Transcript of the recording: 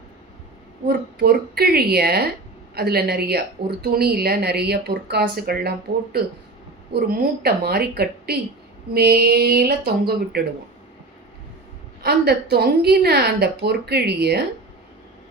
ஒரு பொற்கிழிய அதில் நிறைய ஒரு துணியில் நிறைய பொற்காசுகள்லாம் போட்டு ஒரு மூட்டை மாதிரி கட்டி மேலே தொங்க விட்டுடுவான். அந்த தொங்கின அந்த பொற்கிழியை.